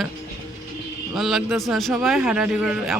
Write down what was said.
ভালো লাগতেছে, সবাই হাঁটাহাঁটি করে।